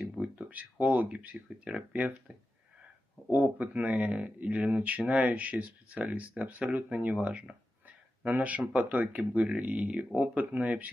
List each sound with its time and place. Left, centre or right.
0.0 s speech: right
3.3 s speech: right